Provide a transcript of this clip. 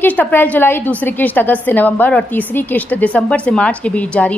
किश्त अप्रैल जुलाई, दूसरी किश्त अगस्त से नवंबर और तीसरी किश्त दिसंबर से मार्च के बीच जारी।